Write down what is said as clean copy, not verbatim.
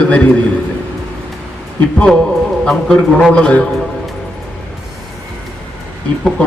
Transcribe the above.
എന്ന രീതിയിലുണ്ട്. ഇപ്പോ നമുക്കൊരു ഗുണമുള്ളത്, ഇപ്പൊ.